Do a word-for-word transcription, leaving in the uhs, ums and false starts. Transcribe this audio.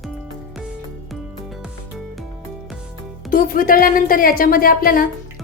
तूप वितळल्यानंतर याच्यामध्ये आपल्याला